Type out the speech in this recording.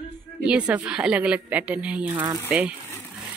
ये सब अलग अलग पैटर्न है यहाँ पे।